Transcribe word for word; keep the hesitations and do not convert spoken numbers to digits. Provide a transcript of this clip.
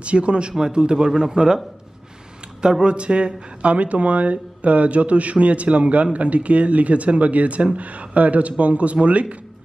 যে কোনো সময় তুলতে পারবেন আপনারা। তারপর হচ্ছে আমি তোমায় যত শুনিয়েছিলাম গান, গানটি কে লিখেছেন বা গেয়েছেন? এটা হচ্ছে পঙ্কজ মল্লিক।